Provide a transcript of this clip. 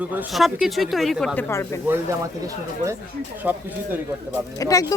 সবকিছুই তৈরি করতে পারবেন। গোল জামা থেকে শুরু করে সবকিছুই তৈরি করতে পারবেন। এটা একদম।